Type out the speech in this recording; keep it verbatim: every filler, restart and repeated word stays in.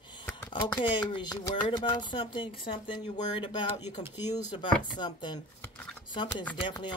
Okay, Aries, you worried about something? Something you worried about? You're confused about something. Something's definitely